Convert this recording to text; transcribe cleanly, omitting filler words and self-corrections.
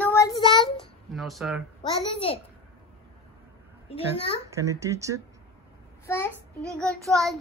Know what's that? No, sir. What is it? You know? Can you teach it? First, we go draw.